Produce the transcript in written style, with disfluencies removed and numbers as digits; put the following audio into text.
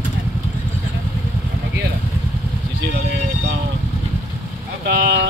Cuando quiera. Sí, dale, está.